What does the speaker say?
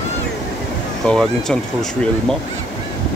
بقاو غادي تندخلوا شوية الماء.